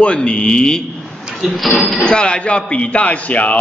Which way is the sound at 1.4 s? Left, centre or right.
Centre.